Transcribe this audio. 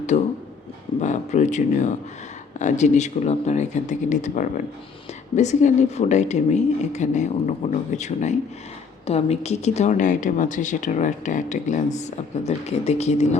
তো বা প্রয়োজনীয় জিনিসগুলো আপনারা এখান থেকে নিতে পারবেন। বেসিক্যালি ফুড আইটেমই, এখানে অন্য কোনো কিছু নাই। তো আমি কি কি ধরনের আইটেম আছে সেটারও একটা গ্ল্যান্স আপনাদেরকে দেখিয়ে দিলাম।